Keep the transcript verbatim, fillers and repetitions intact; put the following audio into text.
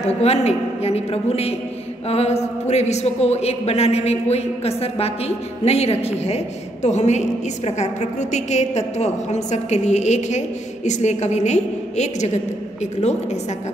भगवान ने यानी प्रभु ने पूरे विश्व को एक बनाने में कोई कसर बाकी नहीं रखी है। तो हमें इस प्रकार प्रकृति के तत्व हम सब के लिए एक है, इसलिए कवि ने एक जगत एक लोक ऐसा।